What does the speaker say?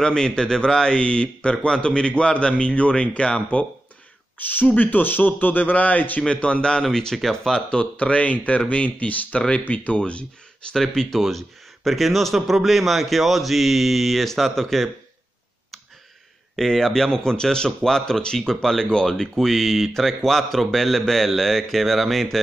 Sicuramente De Vrij, per quanto mi riguarda, migliore in campo. Subito sotto De Vrij ci metto Handanovic, che ha fatto tre interventi strepitosi, strepitosi. Perché il nostro problema anche oggi è stato che abbiamo concesso 4-5 palle gol, di cui 3-4 belle belle, che veramente.